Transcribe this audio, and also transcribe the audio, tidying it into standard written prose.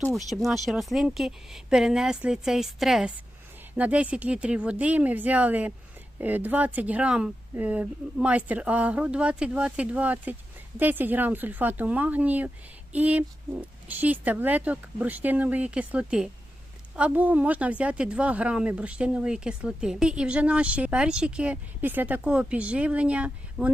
Щоб наші рослинки перенесли цей стрес. На 10 літрів води ми взяли 20 грам Майстер Агро 20-20-20, 10 грам сульфату магнію і 6 таблеток бурштинової кислоти. Або можна взяти 2 грами бурштинової кислоти. І вже наші перчики після такого підживлення вони